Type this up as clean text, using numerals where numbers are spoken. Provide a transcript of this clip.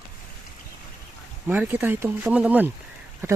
Mari kita hitung teman-teman. Ada